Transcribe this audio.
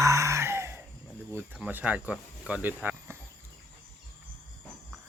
มาดูธรรมชาติก่อนเดินทาง